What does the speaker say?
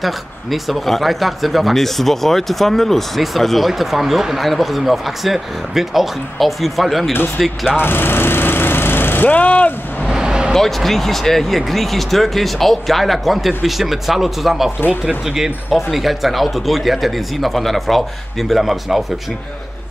Nächste Woche Freitag sind wir auf Achse. Nächste Woche heute fahren wir los. Nächste Woche heute fahren wir hoch, in einer Woche sind wir auf Achse. Ja. Wird auch auf jeden Fall irgendwie lustig, klar. Dann! Deutsch, Griechisch, hier Griechisch, Türkisch, auch geiler Content bestimmt, mit Zalo zusammen auf Roadtrip zu gehen. Hoffentlich hält sein Auto durch, der hat ja den Siebener von seiner Frau, den will er mal ein bisschen aufhübschen.